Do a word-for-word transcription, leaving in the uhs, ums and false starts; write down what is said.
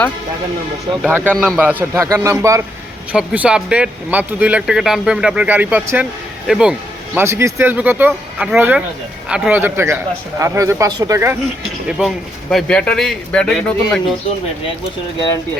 ঢাকার নাম্বার সব। ঢাকার নাম্বার। আচ্ছা, ঢাকার নাম্বার, সব কিছু আপডেট। মাত্র দুই লাখ টাকা ডাউন পেমেন্ট আপনার গাড়ি পাচ্ছেন এবং মাসিক কিস্তি আসবে কত? আঠারো হাজার, আঠারো হাজার টাকা, আঠারো হাজার পাঁচশো টাকা। এবং ভাই, ব্যাটারি ব্যাটারি নতুন নাকি? নতুন ব্যাটারি, এক বছরের গ্যারান্টি।